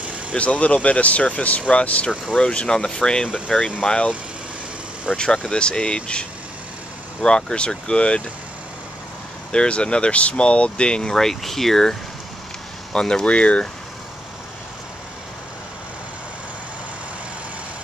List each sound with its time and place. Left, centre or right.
0.3 s speech: left
5.1 s speech: centre
9.5 s speech: centre